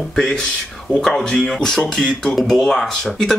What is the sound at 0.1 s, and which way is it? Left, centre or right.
Speech, centre.